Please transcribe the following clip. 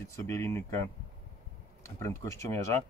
Sobie linkę prędkościomierza.